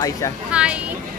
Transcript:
Aisha. Hi.